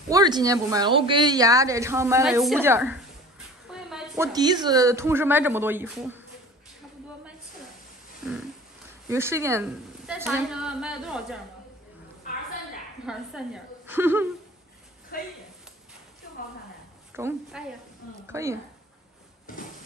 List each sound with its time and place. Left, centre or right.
0.1 s a woman's voice: centre
9.1 s a woman's voice: centre
13.0 s a woman's voice: centre
15.1 s speech: left
17.1 s a woman's voice: centre
19.5 s slam: left